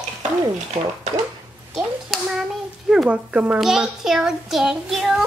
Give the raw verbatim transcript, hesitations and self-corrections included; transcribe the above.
You're welcome. Thank you, Mommy. You're welcome, Mama. Thank you, thank you.